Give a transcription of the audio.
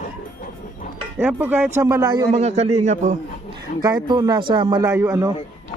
Yan po kahit sa malayo mga kalinga po. Kahit po nasa malayo ano.